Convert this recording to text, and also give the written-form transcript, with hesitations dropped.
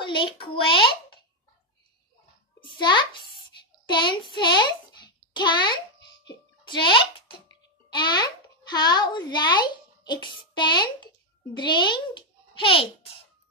Liquid substances contract and how they expand during heat.